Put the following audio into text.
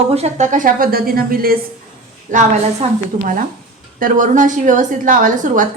बघू शकता कशा पद्धतीनं मी लेस लावायला सांगते तुम्हाला. तर वरून अशी व्यवस्थित लावायला सुरुवात.